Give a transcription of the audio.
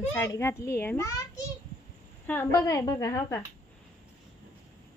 साडी घातली आहे आम्ही. हा बघा बघा, हो का.